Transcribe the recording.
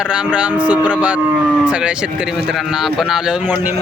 राम राम, सुप्रभात सगळ्या शेतकरी मित्रांना. आपण आलो मोडणी.